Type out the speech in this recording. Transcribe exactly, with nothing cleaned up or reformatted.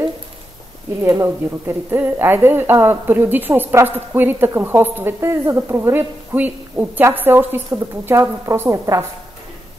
или M L D рутерите, айде, а, периодично изпращат query-та към хостовете, за да проверят кои от тях все още искат да получават въпросния трафик.